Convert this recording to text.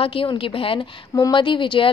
कि उनकी बहन मुम्मदी विजय।